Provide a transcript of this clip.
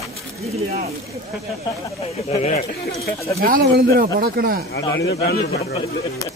மேலே விழுந்துடும் படக்கணும்.